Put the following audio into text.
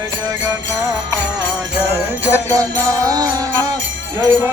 Jagannath, Jai Jagannath, Jai.